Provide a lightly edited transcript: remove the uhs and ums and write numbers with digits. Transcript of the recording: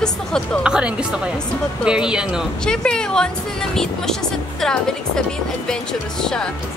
Gusto ko to. Ako rin gusto ko yan. Gusto ko to. Very ano. Siyempre, once na na-meet mo siya sa travel, ibig sabihin adventurous siya.